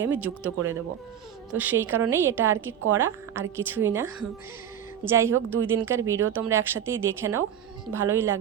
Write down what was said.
আমি যুক্ত করে দেবো। তো সেই কারণেই এটা আর কি করা, আর কিছুই না। যাই হোক, দুই দিনকার ভিডিও তোমরা একসাথেই দেখে নাও, ভালোই লাগবে।